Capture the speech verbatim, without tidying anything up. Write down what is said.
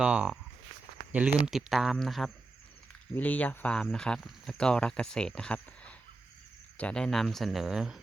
ก็ อย่าลืมติดตามนะครับ วิริยะฟาร์มนะครับ แล้วก็รักเกษตรนะครับ จะได้นำเสนอ